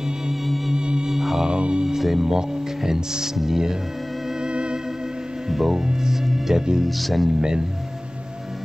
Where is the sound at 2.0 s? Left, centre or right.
Centre.